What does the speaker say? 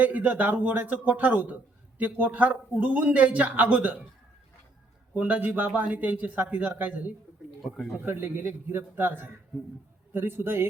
इथं दारुगोळ्याचं कोठार होतं, ते कोठार उडवून द्यायच्या अगोदर कोंडाजी बाबा आणि त्यांचे साथीदार काय झाले? पकडले गेले, गिरफ्तार झाले. तरी सुद्धा एक.